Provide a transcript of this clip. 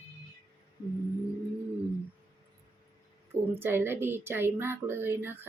ภูมิใจและดีใจมากเลยนะคะ